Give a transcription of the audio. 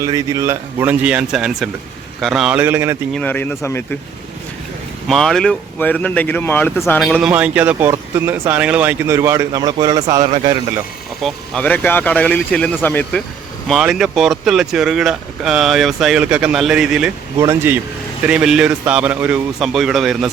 രീതിയിലുള്ള ഗുണം ചെയ്യാൻ ചാൻസ് ഉണ്ട്. കാരണം ആളുകളിങ്ങനെ തിങ്ങി നിറയുന്ന സമയത്ത് മാളിൽ വരുന്നുണ്ടെങ്കിലും മാളിലത്തെ സാധനങ്ങളൊന്നും വാങ്ങിക്കാതെ പുറത്തുനിന്ന് സാധനങ്ങൾ വാങ്ങിക്കുന്ന ഒരുപാട് നമ്മളെ പോലെയുള്ള സാധാരണക്കാരുണ്ടല്ലോ. അപ്പോൾ അവരൊക്കെ ആ കടകളിൽ ചെല്ലുന്ന സമയത്ത് മാളിന്റെ പുറത്തുള്ള ചെറുകിട വ്യവസായികൾക്കൊക്കെ നല്ല രീതിയിൽ ഗുണം ചെയ്യും ഇത്രയും വലിയൊരു സ്ഥാപനം, ഒരു സംഭവം ഇവിടെ വരുന്ന.